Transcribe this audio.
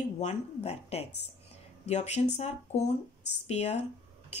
One vertex. The options are cone, sphere,